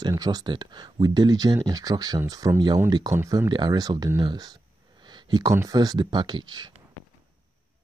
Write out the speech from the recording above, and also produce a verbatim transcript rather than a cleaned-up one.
Entrusted with diligent instructions from Yaounde confirmed the arrest of the nurse. He confessed the package.